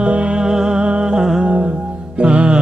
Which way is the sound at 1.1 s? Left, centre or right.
Centre.